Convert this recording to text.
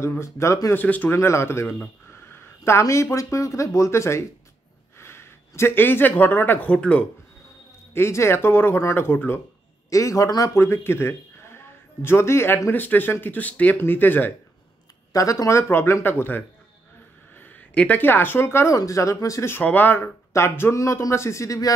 যাদবপুর ইউনিভার্সিটির স্টুডেন্টরা লাগাতে দেবেন না। তা আমি এই পরিপ্রেক্ষিতে বলতে চাই যে এই যে ঘটনাটা ঘটলো, এই যে এত বড় ঘটনাটা ঘটলো, এই ঘটনার পরিপ্রেক্ষিতে যদি অ্যাডমিনিস্ট্রেশন কিছু স্টেপ নিতে যায়, তাতে তোমাদের প্রবলেমটা কোথায়? এটা কি আসল কারণ যে যাদবপুর ইউনিভার্সিটি সবার, তার জন্য তোমরা সিসিটিভি?